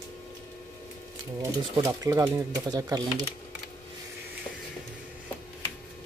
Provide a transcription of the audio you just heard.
तो अब इसको अडाप्टर लगा लेंगे, एक दफ़ा चेक कर लेंगे।